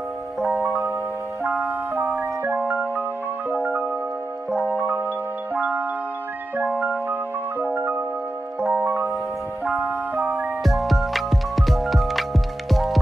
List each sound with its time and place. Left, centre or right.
0.4 s music: centre
1.5 s music: right
3.5 s music: right
4.6 s music: right
8.7 s music: right
10.2 s music: right
10.6 s music: centre